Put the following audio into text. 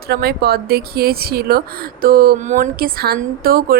আমায় পথ দেখিয়েছিল, তো মনকে শান্তও করে।